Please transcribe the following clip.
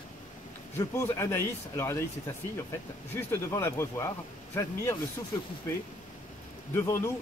Je pose Anaïs, alors Anaïs c'est sa fille en fait, juste devant l'abreuvoir. J'admire le souffle coupé. Devant nous,